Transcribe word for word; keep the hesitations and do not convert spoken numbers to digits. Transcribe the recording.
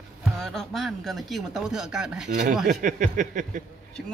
អឺដោះបានគាត់តែជាងម៉ូតូធ្វើឲ្យកើតដែរ។